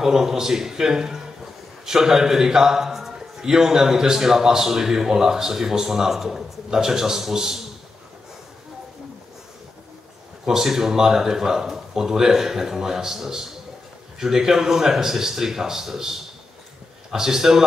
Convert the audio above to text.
Acolo într-o zi, când cel care predica, eu îmi amintesc că era pastorul Liviu Olah, să fi fost un altul, dar ceea ce a spus constituie un mare adevăr, o durere pentru noi astăzi. Judecăm lumea că se strică astăzi. Asistăm la